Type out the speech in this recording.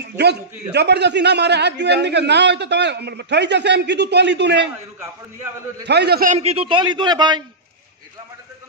જો જબરજસ્તી ના મારે આજ જોઈએ એમ નહીં કે ના હોય તો તમે થઈ જશે એમ કીધું તો લીધું ને. એનું કાપડ નહીં આવેલું એટલે થઈ જશે એમ કીધું તો લીધું ને ભાઈ. એટલા માટે.